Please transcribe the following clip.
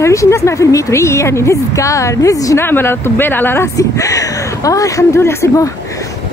مش نسمع في المترو، يعني نهز car نهز نعمل على الطبال على راسي. الحمد لله c'est bon.